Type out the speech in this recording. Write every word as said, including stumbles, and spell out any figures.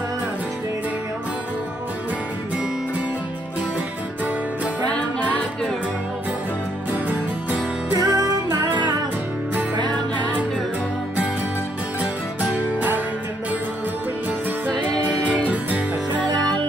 I'm steady on with you. My brown-eyed girl. You're my brown-eyed girl. I remember we used to sing, I said I